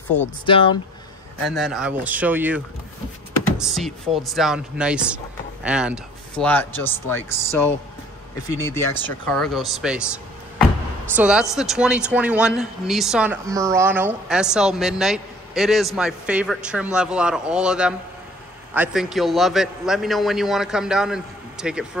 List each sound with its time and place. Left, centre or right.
0.5 s speech: centre
1.4 s a man's voice: centre
11.1 s a man's voice: centre